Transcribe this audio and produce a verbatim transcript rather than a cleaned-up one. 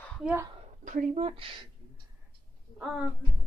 Yeah, pretty much. Um.